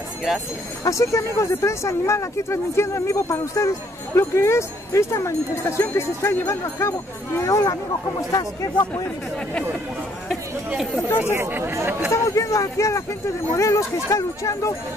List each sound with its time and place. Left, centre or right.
0.8 s speech: left
8.3 s speech: left
11.2 s speech: right
12.1 s speech: left